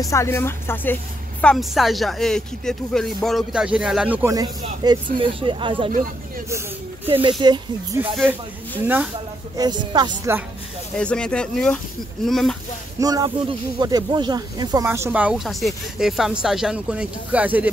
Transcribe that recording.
Sa li menm, sa se fanm saj ki te twouve li bò lopital jeneral la. Nou konnen ti mesye a zam yo te mete dife nan espas la. Zanmi entènèt nou yo, nou menm, nou la pou nou toujou pote bon jan enfòmasyon ba ou. Sa se fanm saj la nou konnen ki kraze.